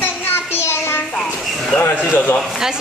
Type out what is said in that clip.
在那边啊。来，洗手手。来。